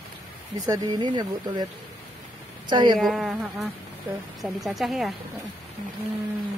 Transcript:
Bisa di ini ya Bu, tuh lihat. Pecah ya Bu. Tuh. Bisa dicacah ya.